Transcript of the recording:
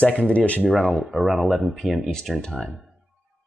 Second video should be around 11 p.m. Eastern Time.